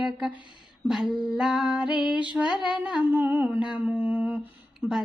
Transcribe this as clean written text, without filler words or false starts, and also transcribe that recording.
Ballareshwara Namo Namo.